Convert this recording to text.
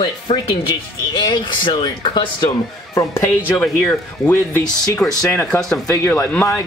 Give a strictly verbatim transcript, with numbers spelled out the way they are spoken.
Freaking just excellent custom from Paige over here with the Secret Santa custom figure. Like, my